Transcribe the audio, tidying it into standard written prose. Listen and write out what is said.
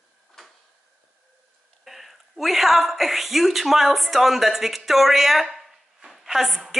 We have a huge milestone that Victoria has